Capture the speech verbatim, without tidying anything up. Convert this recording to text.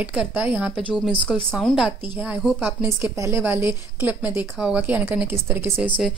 करता है। यहाँ पे जो म्यूजिकल साउंड आती है, I hope आपने इसके पहले वाले क्लिप में देखा होगा कि अनिका ने किस तरीके से इसे।